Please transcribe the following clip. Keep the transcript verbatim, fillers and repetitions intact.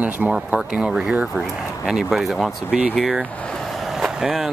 There's more parking over here for anybody that wants to be here. And